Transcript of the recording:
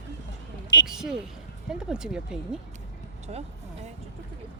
혹시 핸드폰 지금 옆에 있니? 저요? 네, 저쪽에.